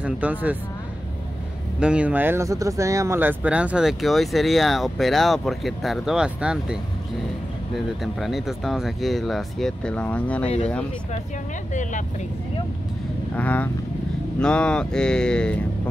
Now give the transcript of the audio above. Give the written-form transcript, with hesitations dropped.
Entonces, don Ismael, nosotros teníamos la esperanza de que hoy sería operado porque tardó bastante. Sí. Desde tempranito estamos aquí, a las 7 de la mañana y llegamos. Su situación es de la presión. Ajá. No,